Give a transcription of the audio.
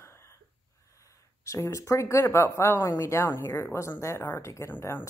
So he was pretty good about following me down here. It wasn't that hard to get him down.